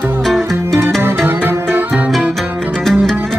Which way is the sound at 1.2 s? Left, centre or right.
Right.